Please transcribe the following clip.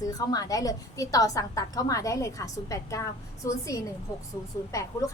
ซื้อเข้ามาได้เลย ติดต่อสั่งตัดเข้ามาได้เลยค่ะ 089 041 6008 คุณลูก